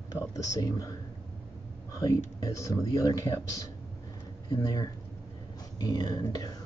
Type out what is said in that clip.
About the same height as some of the other caps in there. And